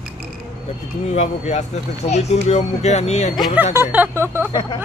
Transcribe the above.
তুমি ভাবো কি আস্তে আস্তে ছবি তুলবে, ও মুখে নিয়ে ধরে থাকবে।